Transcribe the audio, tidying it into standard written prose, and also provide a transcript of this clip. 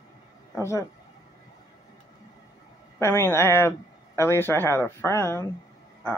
That was it. I mean, at least I had a friend.